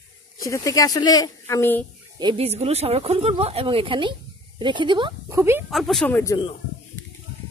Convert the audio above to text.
সেটা থেকে আসলে আমি এই বীজগুলো সংরক্ষণ করব এবং এখানেই রেখে দিব খুবই অল্প সময়ের জন্য।